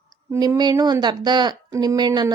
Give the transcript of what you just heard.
ನಿಂಬೆಹಣ್ಣು ಒಂದು ಅರ್ಧ ನಿಂಬೆಹಣ್ಣನ್ನು.